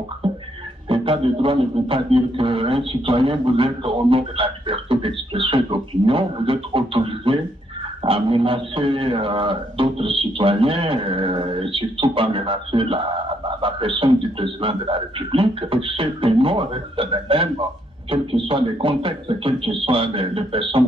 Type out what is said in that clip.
L'état de droit ne veut pas dire qu'un citoyen, vous êtes au nom de la liberté d'expression et d'opinion, vous êtes autorisé à menacer d'autres citoyens, et surtout pas menacer la personne du président de la République. Les faits pénaux restent les mêmes, quels que soient les contextes, quelles que soient les personnes.